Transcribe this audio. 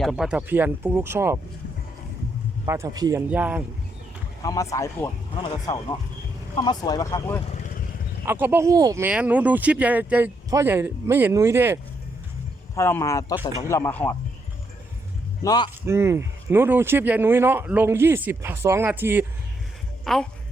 กับปลาตะเพียนปุ๊กลุกชอบ ปลาตะเพียนย่าง เอามาสายโผดมันมาจะเสาเนาะเอามาสวยปะคักเว้ย เอาก็บ่ฮู้แหมหนูดูคลิปยายใจพ่อใหญ่ไม่เห็นนุ้ยเด้ ถ้าเรามาตั้งแต่ตอนที่เรามาหอด เนาะ หนูดูคลิปยายนุ้ยเนาะลง22นาที เอา